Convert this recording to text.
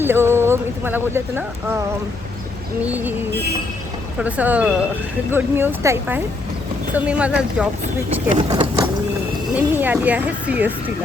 Hello, मी तुम्हाला बोलले होते ना, मी थोडंसं good news type आहे. सो मी माझा जॉब स्विच केला आणि मी आली आहे CSTला.